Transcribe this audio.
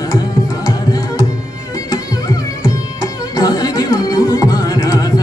స్వర. భజింపు.